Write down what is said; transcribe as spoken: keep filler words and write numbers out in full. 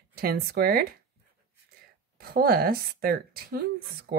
ten squared plus thirteen squared.